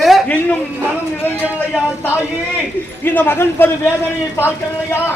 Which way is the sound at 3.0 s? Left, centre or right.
Left.